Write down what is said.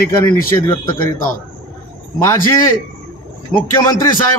ठिकाणी निषेध व्यक्त करीत आहोत. माझी मुख्यमंत्री साहेब.